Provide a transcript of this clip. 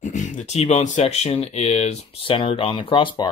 The T-bone section is centered on the crossbar.